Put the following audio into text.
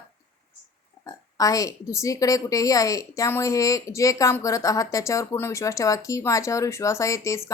आहे, दुसरीकडे कुठेही आहे. त्यामुळे हे जे काम करत आहात त्याच्यावर पूर्ण विश्वास ठेवा की माझ्यावर विश्वास आहे तेच.